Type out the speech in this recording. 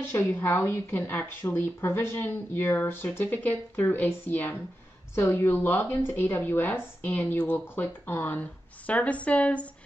Show you how you can actually provision your certificate through ACM. So you log into AWS and you will click on services.